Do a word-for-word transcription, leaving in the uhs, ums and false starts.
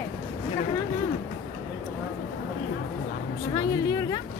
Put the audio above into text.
Hang liur ga?